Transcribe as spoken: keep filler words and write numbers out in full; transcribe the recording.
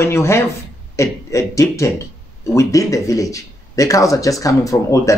When you have a, a dip tank within the village, the cows are just coming from all.